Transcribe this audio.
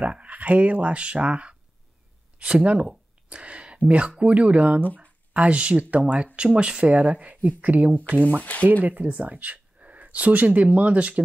Relaxar. Se enganou. Mercúrio e Urano agitam a atmosfera e criam um clima eletrizante. Surgem demandas que